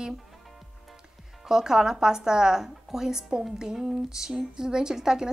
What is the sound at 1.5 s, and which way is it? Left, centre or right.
A woman's voice, centre.